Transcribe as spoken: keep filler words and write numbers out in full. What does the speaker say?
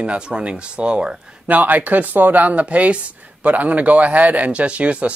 That's running slower. Now I could slow down the pace, but I'm gonna go ahead and just use the